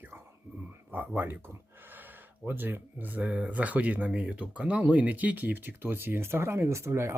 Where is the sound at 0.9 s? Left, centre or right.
Right.